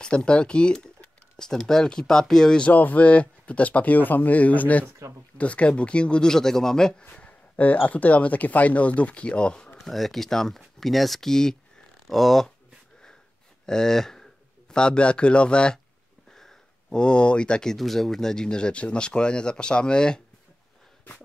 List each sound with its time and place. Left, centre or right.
0.0 s speech: centre
2.7 s speech: left; by 7.1 s centre
7.1 s speech: left
9.8 s speech: centre
13.7 s speech: centre